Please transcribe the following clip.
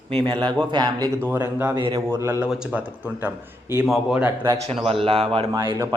మేము ఎలాగో ఫ్యామిలీకి దూరంగా వేరే ఊర్లలో వచ్చి బతుకుతుంటాం. ఈ మగోడు అట్రాక్షన్ వల్ల వాడి మాయలో.